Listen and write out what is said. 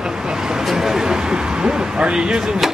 Are you using the